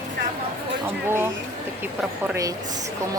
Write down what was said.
Або такий прапорець. Кому